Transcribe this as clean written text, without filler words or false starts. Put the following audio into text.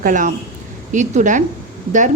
இத்துடன்.